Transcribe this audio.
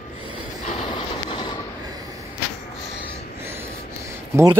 Burada